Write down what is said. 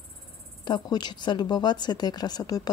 Так хочется любоваться этой красотой.